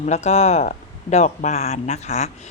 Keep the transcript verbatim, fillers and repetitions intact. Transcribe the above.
แล้วก็ดอกบานนะคะ